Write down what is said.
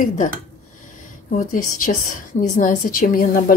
Всегда. Вот я сейчас не знаю, зачем я на